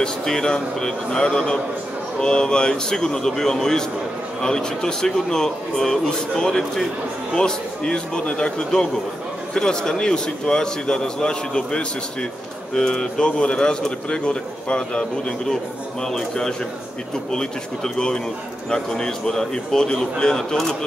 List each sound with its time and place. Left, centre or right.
0.0 s a man's voice: centre